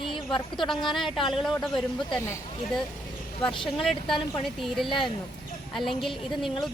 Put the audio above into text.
ഈ വർക്ക് തുടങ്ങാനായിട്ട് ആളുകളോട് വരുമ്പോൾ തന്നെ ഇത് വർഷങ്ങളെടുത്താലും പണി തീരില്ല എന്നും, അല്ലെങ്കിൽ ഇത് നിങ്ങൾ